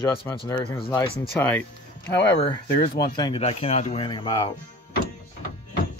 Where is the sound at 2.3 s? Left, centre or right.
Centre.